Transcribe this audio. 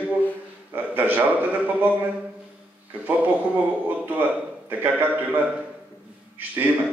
Държавата да помогне. Какво по-хубаво от това? Така както има, ще има.